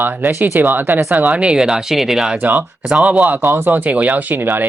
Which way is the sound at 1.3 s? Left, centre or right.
Centre.